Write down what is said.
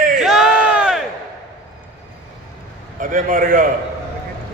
అదే మాదిరిగా.